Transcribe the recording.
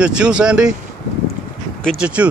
Your shoes, Andy. Get your shoes.